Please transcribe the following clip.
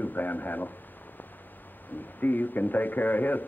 Panhandle. And Steve can take care of his.